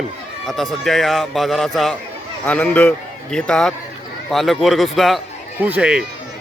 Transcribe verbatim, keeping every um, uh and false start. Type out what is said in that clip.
आता सध्या या बाजाराचा आनंद घेत आहात. पालकवर्गसुद्धा खुश आहे.